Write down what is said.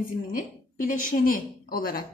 Enziminin bileşeni olarak.